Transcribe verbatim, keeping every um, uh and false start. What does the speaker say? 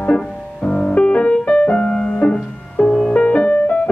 (no speech)